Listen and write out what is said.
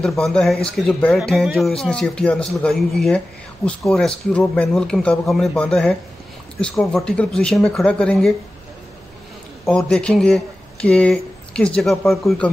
अंदर बांधा है। इसके जो बेल्ट हैं, जो इसने सेफ्टी हार्नेस लगाई हुई है, उसको रेस्क्यू रोप मैनुअल के मुताबिक हमने बांधा है। इसको वर्टिकल पोजीशन में खड़ा करेंगे और देखेंगे कि किस जगह पर कोई कमी।